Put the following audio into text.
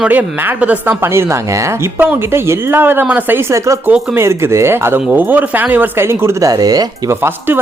Mat brothers தான் பண்ணியிருந்தாங்க. இப்போ அவங்க கிட்ட எல்லா விதமான சைஸ்ல இருக்கிற கோக்குமே இருக்குது. அது உங்க ஒவ்வொரு ஃபேமிலி மெம்பர்ஸ் கையிலும் கொடுத்துட்டாரு. இப்ப ஃபர்ஸ்ட்.